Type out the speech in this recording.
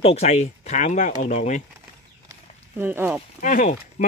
ตกใส่ถามว่าออกดอกไหม มันออก อ้าว